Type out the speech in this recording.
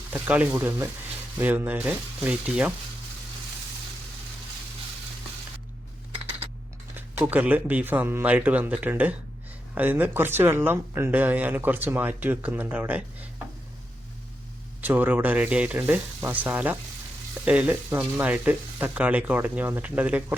തക്കാളിയും കൂടി ഒന്ന് വേവുന്നവരെ വെയിറ്റ് ചെയ്യാം. കുക്കറിൽ ബീഫ് നന്നായിട്ട് വെന്തിട്ടുണ്ട്. അതിൽ നിന്ന് കുറച്ച് വെള്ളം ഉണ്ട്, അത് ഞാൻ കുറച്ച് മാറ്റി വെക്കുന്നുണ്ട് അവിടെ. ചോറ് ഇവിടെ റെഡി ആയിട്ടുണ്ട്. മസാല അതിൽ നന്നായിട്ട് തക്കാളിയൊക്കെ ഉടഞ്ഞ് വന്നിട്ടുണ്ട്. അതിലേക്ക്.